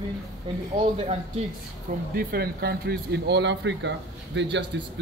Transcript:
And all the antiques from different countries in all Africa, they just display.